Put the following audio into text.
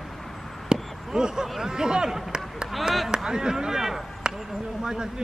お前たち。